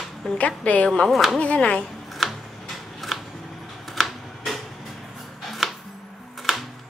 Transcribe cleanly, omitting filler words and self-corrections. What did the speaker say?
Mình cắt đều mỏng mỏng như thế này.